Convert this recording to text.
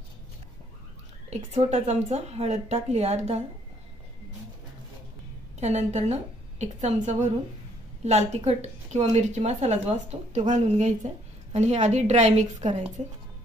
एक छोटा चमचा हळद टाकली अर्धा. त्यानंतर ना एक चमचा भरून लाल तिखट किंवा मिरची मसाला जो असतो तो घालून घ्यायचा आहे आणि हे आधी ड्राय मिक्स करायचे.